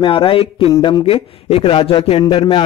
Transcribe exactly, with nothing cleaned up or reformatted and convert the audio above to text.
में आ रहा है, एक किंगडम के, एक राजा के अंडर में आ।